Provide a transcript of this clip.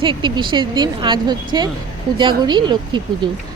একটি বিশেষ দিন, আজ হচ্ছে কোজাগরী লক্ষ্মী পুজো।